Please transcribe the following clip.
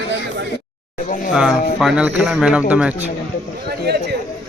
Final খেলা man of the match.